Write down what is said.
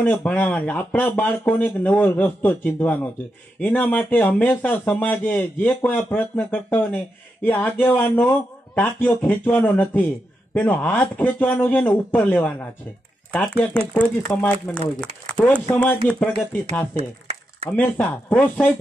ભણાવવાના છે, આપણા બાળકોને એક નવો રસ્તો ચીંધવાનો છે. એના માટે હંમેશા સમાજે જે કોઈ આ પ્રયત્ન કરતા હોય ને એ આગેવાનો ટાંટિયો ખેંચવાનો નથી, તેનો હાથ ખેંચવાનો છે ને ઉપર લેવાના છે. ટાંટિયા ખેંચ કોઈ દી સમાજમાં ન હોય છે, તો જ સમાજની પ્રગતિ થશે. હંમેશા પ્રોત્સાહિત.